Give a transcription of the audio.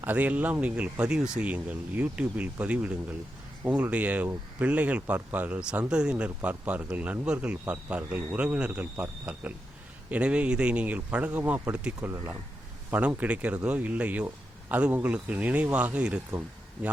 அதையெல்லாம் நீங்கள் பதிவு செய்யுங்கள், யூடியூபில் பதிவிடுங்கள். உங்களுடைய பிள்ளைகள் பார்ப்பார்கள், சந்ததியினர் பார்ப்பார்கள், நண்பர்கள் பார்ப்பார்கள், உறவினர்கள் பார்ப்பார்கள். எனவே இதை நீங்கள் பழக்கமாகப்படுத்தி கொள்ளலாம். பணம் கிடைக்கிறதோ இல்லையோ, அது உங்களுக்கு நினைவாக இருக்கும்.